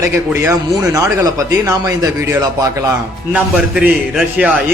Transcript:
கிடைக்கக்கூடிய 3 நாடுகளை பத்தி நாம இந்த வீடியோல பார்க்கலாம். Number 3, Russia.